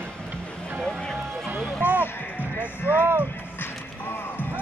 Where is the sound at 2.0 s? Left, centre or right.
Left.